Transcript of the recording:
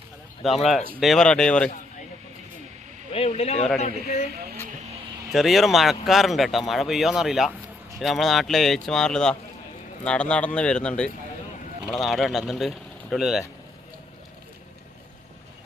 ഇത് നമ്മളെ ഡ്രൈവറാ, ഡ്രൈവർ അടിയുണ്ട്. ചെറിയൊരു മഴക്കാറുണ്ട് കേട്ടോ, മഴ പെയ്യോന്നറിയില്ല. പിന്നെ നമ്മുടെ നാട്ടിലെ ഏച്ചിമാരിലിതാ നടന്ന് നടന്ന് വരുന്നുണ്ട്. നമ്മളെ നാട് കണ്ടോ, എന്തുണ്ട്, അടിപൊളിയല്ലേ?